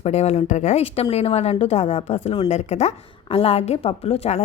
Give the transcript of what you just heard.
పడే వాళ్ళు ఉంటారు కదా, ఇష్టం లేని వాళ్ళు అంటూ దాదాపు అసలు ఉండరు కదా. అలాగే పప్పులో చాలా